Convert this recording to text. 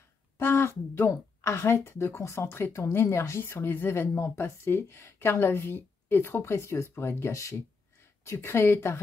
Pardon, arrête de concentrer ton énergie sur les événements passés, car la vie est trop précieuse pour être gâchée. Tu crées ta